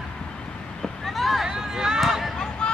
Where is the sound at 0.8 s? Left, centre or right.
Centre.